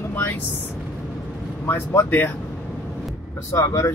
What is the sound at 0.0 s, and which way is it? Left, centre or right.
Speech, left.